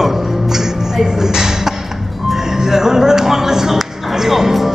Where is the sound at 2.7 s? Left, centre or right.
Centre.